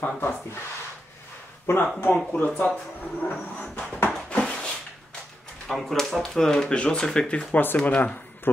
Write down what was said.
Fantastic. Până acum am curățat pe jos, efectiv, cu asemenea.